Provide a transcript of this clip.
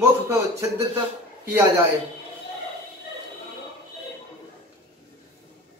मुख को छिद्रित किया जाए।